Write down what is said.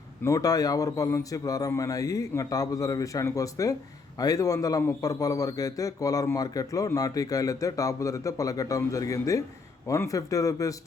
150 రూపాయల నుంచి ప్రారంభమైనాయి. ఇంకా టాప్ ధర విషయానికి వస్తే 530 రూపాయల వరకు అయితే కోలార్ మార్కెట్లో నాటికాయలు అయితే టాప్ ధర అయితే పలకటం జరిగింది. 150 రూపీస్.